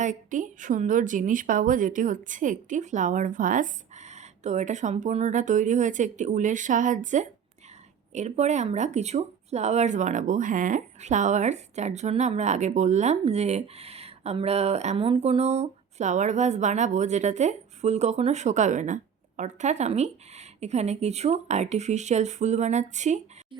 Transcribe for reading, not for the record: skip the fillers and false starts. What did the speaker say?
একটি সুন্দর জিনিস পাবো, যেটি হচ্ছে একটি ফ্লাওয়ার ভাস। তো এটা সম্পূর্ণটা তৈরি হয়েছে একটি উলের সাহায্যে। এরপরে আমরা কিছু ফ্লাওয়ার্স বানাবো। হ্যাঁ, ফ্লাওয়ার্স, যার জন্য আমরা আগে বললাম যে আমরা এমন কোনো ফ্লাওয়ার ভাস বানাবো যেটাতে ফুল কখনো শোকাবে না। অর্থাৎ আমি এখানে কিছু আর্টিফিশিয়াল ফুল বানাচ্ছি।